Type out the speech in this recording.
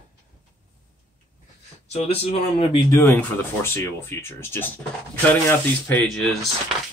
So this is what I'm going to be doing for the foreseeable future, is just cutting out these pages.